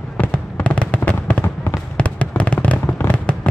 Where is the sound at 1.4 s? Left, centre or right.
Left.